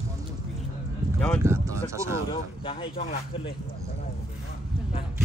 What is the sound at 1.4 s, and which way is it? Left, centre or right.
Speech, centre.